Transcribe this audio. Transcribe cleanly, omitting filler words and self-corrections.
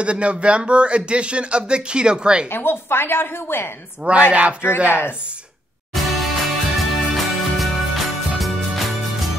The November edition of the Keto Krate. And we'll find out who wins right after this.